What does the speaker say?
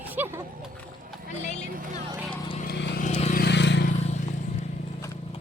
અને લઈ લઈને.